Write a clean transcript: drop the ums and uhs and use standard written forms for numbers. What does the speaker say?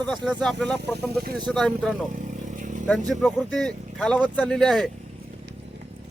असल्याचं आपल्याला प्रथम दृष्टी दिसत आहे. मित्रांनो, त्यांची प्रकृती खालावत चाललेली आहे.